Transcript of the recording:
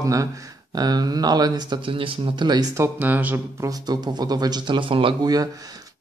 No ale niestety nie są na tyle istotne, żeby po prostu powodować, że telefon laguje.